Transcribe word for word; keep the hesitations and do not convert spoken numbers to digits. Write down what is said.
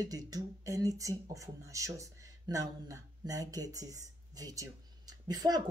Dey do anything of una choice. Na una na get this video. Before I go.